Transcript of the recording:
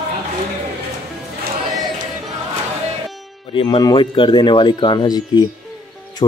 और ये मनमोहित कर देने वाली कान्हा जी की।